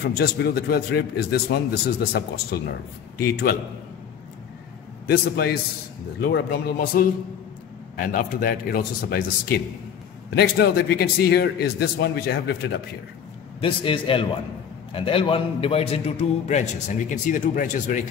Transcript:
From just below the 12th rib is this one. This is the subcostal nerve, T12. This supplies the lower abdominal muscle, and after that it also supplies the skin. The next nerve that we can see here is this one, which I have lifted up here. This is L1, and the L1 divides into two branches, and we can see the two branches very